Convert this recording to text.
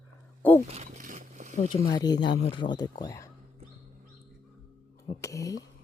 꼭 로즈마리 나무를 얻을 거야. 오케이.